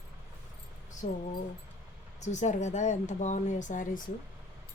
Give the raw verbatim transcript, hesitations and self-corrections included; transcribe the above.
So చూసారు కదా ఎంత బాగున్నాయో శారీస్.